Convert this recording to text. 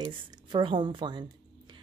For Homfun.